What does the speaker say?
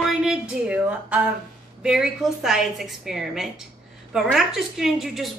Going to do a very cool science experiment, but we're not just going to do just